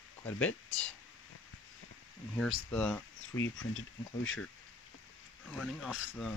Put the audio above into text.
Quite a bit. And here's the 3D printed enclosure running off the